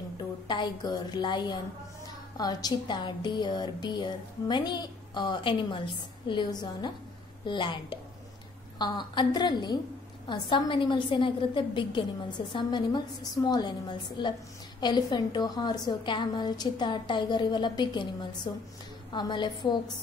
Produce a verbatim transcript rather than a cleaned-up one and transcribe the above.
Tiger, lion, cheetah, deer, bear, many animals lives on a land. ಅದರಲ್ಲಿ some animals ಏನಾಗಿರುತ್ತೆ? Big animals, some animals small animals. Elephant, horse, camel, cheetah, tiger ಇವೆಲ್ಲ big animals. ಆಮೇಲೆ forks.